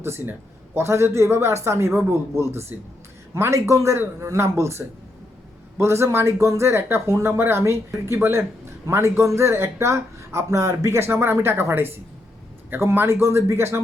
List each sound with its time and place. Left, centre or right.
0.0 s speech: right